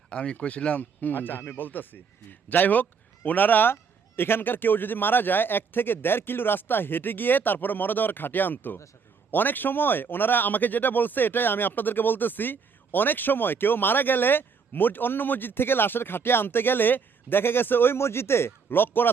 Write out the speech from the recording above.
আমি কইছিলাম। আচ্ছা, আমি বলতেছি। যাই হোক, ওনারা এখানকার কেউ যদি মারা যায় 1 থেকে 1.5 কিলো রাস্তা হেঁটে গিয়ে তারপরে মরদেহর খাটিয়ে আনতো। অনেক সময় ওনারা আমাকে যেটা বলছে এটাই আমি আপনাদেরকে বলতেছি, অনেক সময় কেউ মারা গেলে অন্য মসজিদ থেকে লাশের খাটিয়ে আনতে গেলে দেখা গেছে ওই মসজিদে লক করা।